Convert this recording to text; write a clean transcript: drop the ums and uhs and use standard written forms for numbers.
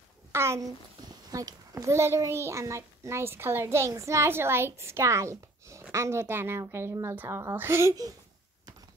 And like glittery and like nice colored things. Smash a like, subscribe, and hit that notification bell to all.